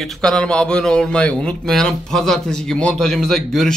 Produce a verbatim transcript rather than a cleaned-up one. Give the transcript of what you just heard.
YouTube kanalıma abone olmayı unutmayalım. Pazartesi günü montajımızda görüşürüz.